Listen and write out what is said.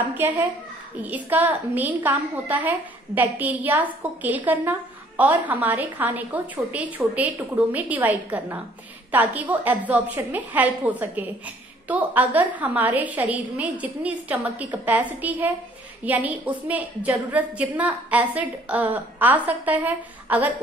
क्या है? इसका मेन काम होता है बैक्टीरियाज को किल करना और हमारे खाने को छोटे छोटे टुकड़ों में डिवाइड करना, ताकि वो एब्जॉर्प्शन में हेल्प हो सके। तो अगर हमारे शरीर में जितनी स्टमक की कैपेसिटी है, यानी उसमें जरूरत जितना एसिड आ सकता है, अगर